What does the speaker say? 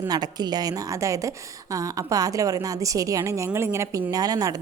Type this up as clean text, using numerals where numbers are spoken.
നടക്കില്ല എന്ന്. അതായത് അപ്പോൾ ആദില പറയുന്നത് അത് ശരിയാണ്, ഞങ്ങളിങ്ങനെ പിന്നാലെ.